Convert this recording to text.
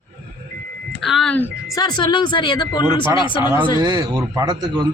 ஆ sir, சொல்லுங்கள் sir, எதை போடணும்னு ஒரு படம் சொன்னீங்க, சொல்லுங்கள் சார். அதாவது ஒரு படத்துக்கு வந்து.